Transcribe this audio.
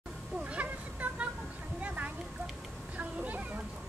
한 숟가락하고 감자 많이 감자.